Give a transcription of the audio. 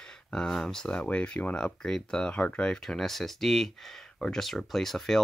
So that way if you want to upgrade the hard drive to an SSD or just replace a failed